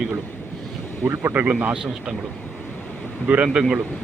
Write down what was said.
ഉരുൾപൊട്ടലുകളും നാശനഷ്ടങ്ങളും ദുരന്തങ്ങളും.